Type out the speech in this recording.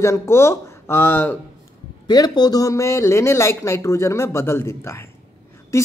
को पेड़ पौधों में लेने लायक नाइट्रोजन में बदल देता है।